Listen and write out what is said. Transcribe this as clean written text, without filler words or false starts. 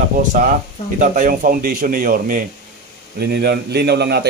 Po sa itatayong foundation ni Yorme. Linaw lang natin.